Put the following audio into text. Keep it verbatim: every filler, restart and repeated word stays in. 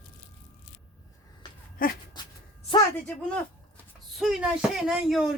Heh. Sadece bunu suyla şeyle yoğur.